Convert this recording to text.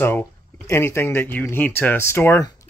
So anything that you need to store,